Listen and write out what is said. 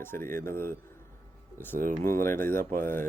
சரி, என்னது என்னது இதாக.